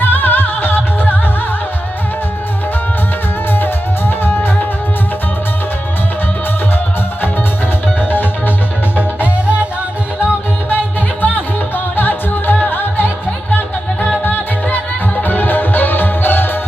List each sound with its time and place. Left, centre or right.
0.0 s music: left
4.2 s music: left
7.9 s music: left
9.0 s music: right
10.7 s music: left
14.3 s music: left